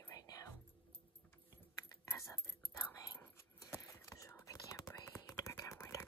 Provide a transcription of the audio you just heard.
Right now, as of filming. So I can't wait. I can't wait. I